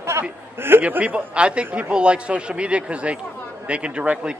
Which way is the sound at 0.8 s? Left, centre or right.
Right.